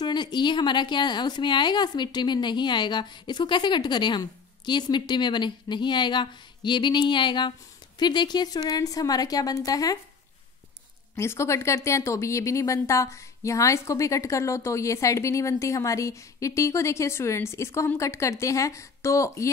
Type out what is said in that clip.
Student ये हमारा क्या उसमें आएगा, सिमेट्री में नहीं आएगा। इसको कैसे कट करें हम कि ये सिमेट्री में बने, नहीं आएगा, ये भी नहीं आएगा। फिर देखिए स्टूडेंट्स हमारा क्या बनता है, इसको कट करते हैं तो भी ये भी नहीं बनता, यहाँ इसको भी कट कर लो तो ये साइड भी नहीं बनती हमारी। ये टी को देखिए स्टूडेंट्स, इसको हम कट करते हैं तो ये।